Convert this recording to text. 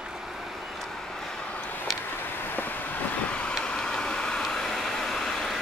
(no speech)